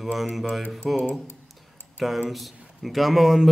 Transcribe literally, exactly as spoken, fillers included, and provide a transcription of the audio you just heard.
one by four times gamma one.